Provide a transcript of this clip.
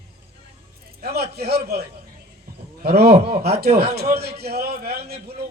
એમાં ચેહર ભળે. ખરો. સાચું. રાઠોડની ચહેરો વેણની ભૂલો.